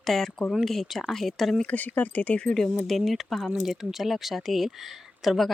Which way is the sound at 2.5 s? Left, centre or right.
Centre.